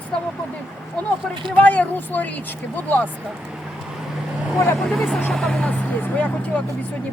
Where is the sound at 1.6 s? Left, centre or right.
Left.